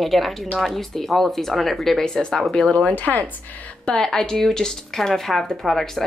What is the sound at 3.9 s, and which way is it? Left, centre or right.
Speech, centre.